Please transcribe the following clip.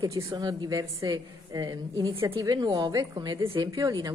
Che ci sono diverse iniziative nuove, come ad esempio l'inaugurazione.